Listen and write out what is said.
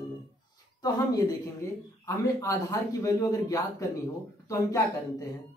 तो हम ये देखेंगे, हमें आधार की वैल्यू अगर ज्ञात करनी हो तो हम क्या करते हैं।